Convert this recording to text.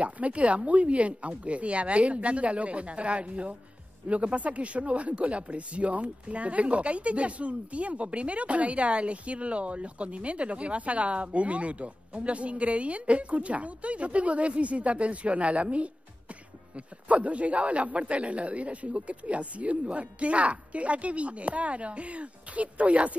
Me queda muy bien, aunque Sí, a ver, él diga lo contrario. Lo que pasa es que yo no banco la presión. Claro, porque ahí tenías un tiempo, primero para ir a elegir los condimentos, lo que vas a... Un minuto. Los ingredientes. Escucha, yo tengo déficit atencional. A mí, cuando llegaba a la puerta de la heladera, yo digo, ¿qué estoy haciendo acá? ¿A qué vine? Claro. ¿Qué estoy haciendo?